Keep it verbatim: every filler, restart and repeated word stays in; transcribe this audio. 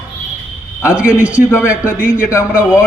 আজকে নিশ্চিতভাবে একটা দিন যেটা আমরা।